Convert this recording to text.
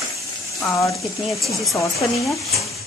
और कितनी अच्छी सी सॉस बनी है।